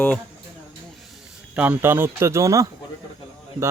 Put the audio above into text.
টান টান উত্তেজনা।